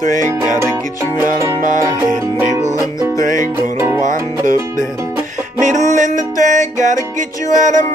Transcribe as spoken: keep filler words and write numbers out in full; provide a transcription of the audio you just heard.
Thread, gotta get you out of my head. Needle in the thread, gonna wind up dead. Needle in the thread, gotta get you out of